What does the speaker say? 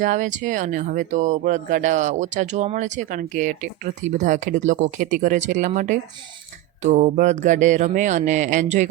આવે છે. અને હવે તો બળદગાડા ઓછા જોવા મળે છે, કારણ કે ટ્રેક્ટરથી બધા ખેડૂત લોકો ખેતી કરે છે એટલા માટે. તો બળદગાડે રમે અને એન્જોય.